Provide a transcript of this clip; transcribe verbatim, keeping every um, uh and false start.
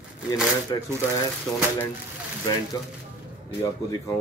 ये नया track suit आया है stone island brand का, ये आपको दिखाऊं।